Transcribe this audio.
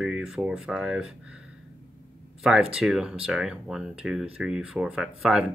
3, 4, 5, 5, 2. I'm sorry. 1, 2, 3, 4, 5, 5.